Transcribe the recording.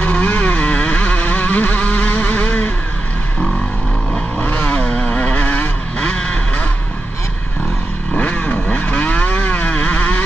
(no speech)